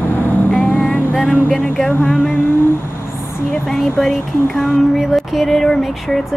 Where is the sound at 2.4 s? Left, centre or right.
Left.